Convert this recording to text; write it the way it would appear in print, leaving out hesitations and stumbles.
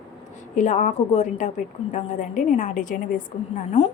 ఇలా ఆకు గోరింటాకు పెట్టుకుంటాం కదండి, నేను ఆ డిజైన్ వేసుకుంటున్నాను.